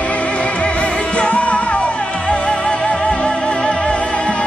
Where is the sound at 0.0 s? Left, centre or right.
Left.